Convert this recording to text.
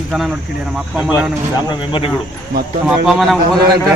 ಚೆನ್ನಾಗಿ ನೋಡ್ಕೊಂಡಿದ್ದಾರೆ. ನಮ್ಮ ಅಪ್ಪ ಅಮ್ಮ, ನಮ್ಮ ಅಪ್ಪ ಅಮ್ಮ ನಾವು ಓದೋದಂತ.